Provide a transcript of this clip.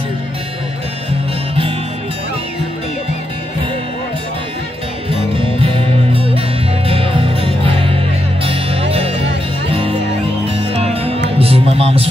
This is my mom's.